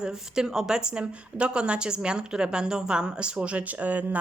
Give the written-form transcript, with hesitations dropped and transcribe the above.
W tym obecnym dokonacie zmian, które będą Wam służyć na